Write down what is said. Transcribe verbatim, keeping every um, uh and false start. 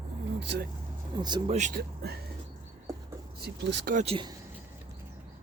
Оце, оце бачите, ці плескаті.